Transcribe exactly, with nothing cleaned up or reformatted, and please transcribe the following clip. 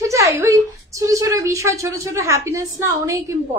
সেটাই, ওই ছোট ছোট বিষয়, ছোট ছোট হ্যাপিনেস না অনেক ইম্পর্টেন্ট।